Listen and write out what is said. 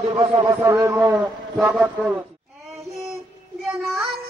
ଦିବସ ଅବସରରେ ମୁଁ ସ୍ୱାଗତ କରୁଛି। ଏହି ଜନନୀ।